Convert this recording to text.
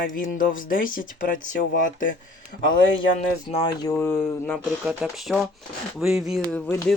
Windows 10 працювати, але я не знаю, наприклад, якщо ви.